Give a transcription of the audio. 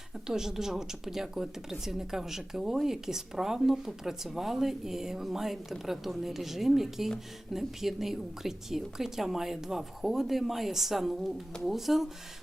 Я теж дуже хочу подякувати працівникам ЖКО, які справно попрацювали і маємо температурний режим, який необхідний у укритті. Укриття має два входи, має санвузол.